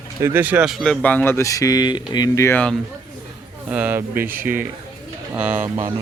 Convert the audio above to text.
এই দেশে আসলে বাংলাদেশি, ইন্ডিয়ান বেশি মানুষ।